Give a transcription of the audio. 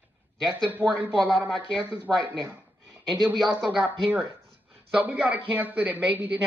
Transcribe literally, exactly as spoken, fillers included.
That's important for a lot of my Cancers right now. And then we also got parents. So we got a Cancer that maybe didn't